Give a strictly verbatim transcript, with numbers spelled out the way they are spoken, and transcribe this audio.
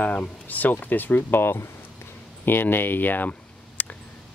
Um, soak this root ball in a um,